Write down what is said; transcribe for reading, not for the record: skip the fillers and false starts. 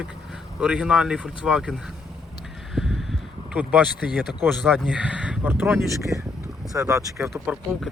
Оригінальний Volkswagen. Тут, бачите, є також задні партронічки, це датчики автопарковки.